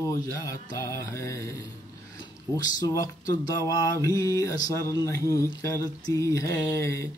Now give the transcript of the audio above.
जाता है। उस वक्त दवा भी असर नहीं करती है।